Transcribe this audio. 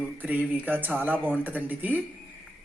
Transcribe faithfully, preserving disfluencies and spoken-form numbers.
గ్రేవీగా చాలా బాగుంటుందండి ఇది.